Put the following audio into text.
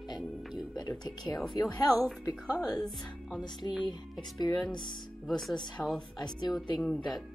And you better take care of your health, because honestly, experience versus health, I still think that